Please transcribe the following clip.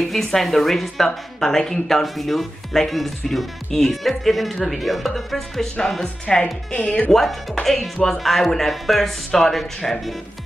Please sign the register by liking down below, liking this video. Yes, let's get into the video. The first question on this tag is, what age was I when I first started traveling?